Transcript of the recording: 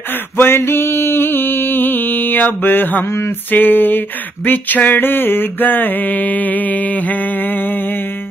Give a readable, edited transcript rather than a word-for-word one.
वली अब हमसे बिछड़ गए हैं।